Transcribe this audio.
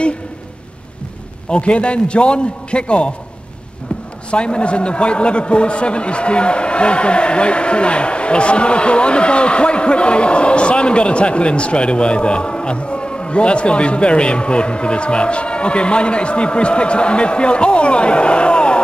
Okay then, John, kick off. Simon is in the white Liverpool 70s team, playing from right to left. And Liverpool on the ball quite quickly. Simon got a tackle in straight away there. That's going to be very important for this match. Okay, Man United, Steve Bruce picks it up in midfield. Oh my God!